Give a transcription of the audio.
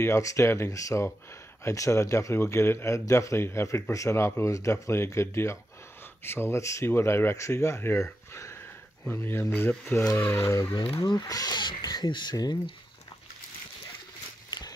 Outstanding. So I said I definitely would get it. I definitely at 50% off, it was definitely a good deal. So let's see what I actually got here. Let me unzip the box casing.